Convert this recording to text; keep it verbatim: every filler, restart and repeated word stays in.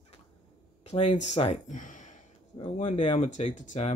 Plain sight. So one day I'm gonna take the time.